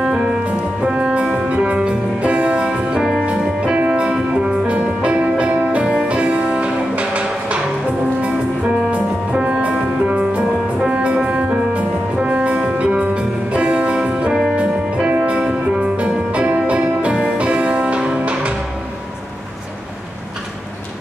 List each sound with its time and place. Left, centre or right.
0.0 s music: centre
5.0 s music: right
8.9 s music: right